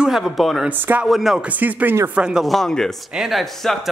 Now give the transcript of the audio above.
You have a boner, and Scott would know because he's been your friend the longest. And I've sucked